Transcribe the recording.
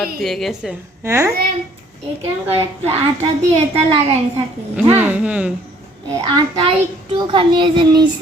দিয়ে গেছে। হ্যাঁ, এখান করে একটু আটা দিয়ে এটা লাগাই থাকে। হ্যাঁ, আটা একটুখানি যে নিচে।